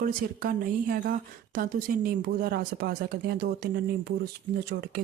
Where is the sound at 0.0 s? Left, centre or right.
Right.